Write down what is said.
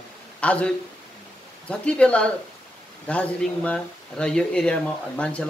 आज जति बेला दार्जिलिङमा र यो एरियामा मान्छेलाई।